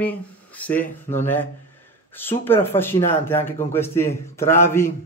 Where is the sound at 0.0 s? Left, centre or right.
Centre.